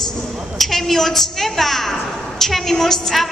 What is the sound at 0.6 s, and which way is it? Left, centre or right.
A woman's voice, centre.